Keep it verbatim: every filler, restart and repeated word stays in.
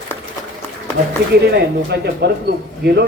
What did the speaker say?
मस्ती केली नाही लोकांच्या, परत लोक गेलो.